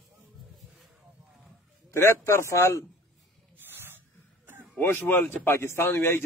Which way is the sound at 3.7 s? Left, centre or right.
Right.